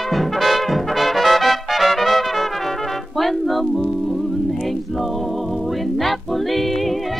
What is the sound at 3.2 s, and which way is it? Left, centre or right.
Music, centre.